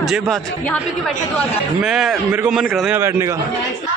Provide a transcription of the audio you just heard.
जे बात। यहाँ पे क्यों बैठे तू आगे? मेरे को मन कर रहा था यहाँ बैठने का।